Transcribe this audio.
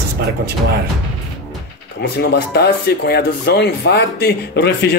Para continuar. Como se não bastasse, cunhadozão invade o refrigerador.